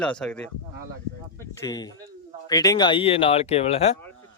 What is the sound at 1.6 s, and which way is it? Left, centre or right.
A man's voice, centre.